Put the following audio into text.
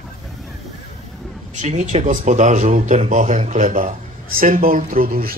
Przyjmijcie, gospodarzu, ten bochen chleba, symbol trudu.